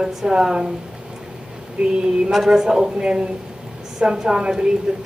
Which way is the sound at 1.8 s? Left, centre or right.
Right.